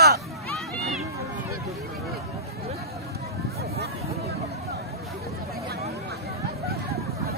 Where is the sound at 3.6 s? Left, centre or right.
Right.